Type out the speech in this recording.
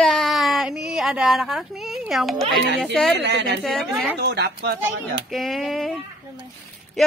Ya, ini ada anak-anak nih yang pengen nyeser, ikut nyeser ya. Tuh dapet aja. Oke.